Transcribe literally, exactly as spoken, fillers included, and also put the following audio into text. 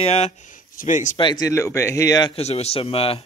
Here, to be expected, a little bit here because there was some uh,